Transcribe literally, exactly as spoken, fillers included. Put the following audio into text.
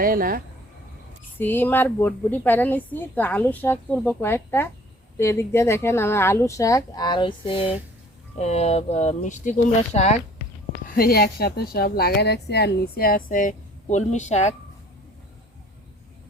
না সিম আর বটবুটি পায়রা নিছি, তো আলু শাক তুলবো কয়েকটা। তো এদিক দিয়ে দেখেন আমার আলু শাক আর হইছে মিষ্টি কুমড়া শাক একসাথে সব লাগাই রাখছি, আর নিচে আছে কলমি শাক।